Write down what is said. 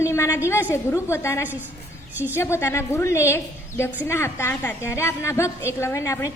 પૂર્ણિમાના દિવસે ગુરુ પોતાના શિષ્ય પોતાના ગુરુને એક દક્ષિણા આપતા હતા, ત્યારે આપના ભક્ત એકલવ્યને આપણે.